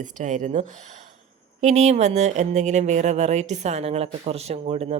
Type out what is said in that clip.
ആയിരുന്നു. ഇനിയും വന്ന് എന്തെങ്കിലും വേറെ വെറൈറ്റി സാധനങ്ങളൊക്കെ കുറച്ചും കൂടി.